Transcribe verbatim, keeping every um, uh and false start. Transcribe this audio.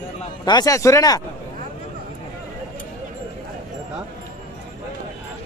నమస్తే సూర్యనా.